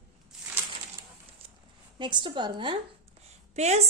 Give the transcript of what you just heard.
Next பாருங்க. பேசு.